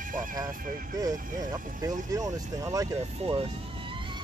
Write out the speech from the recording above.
About half right there. Yeah, I can barely get on this thing. I like it at 4.